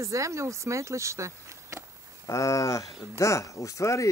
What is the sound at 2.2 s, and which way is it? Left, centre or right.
Speech, left.